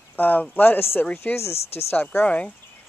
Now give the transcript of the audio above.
Lettuce that refuses to stop growing.